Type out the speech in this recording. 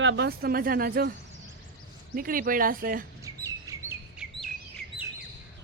મસ્ત મજાના જો નીકળી પડ્યા છે.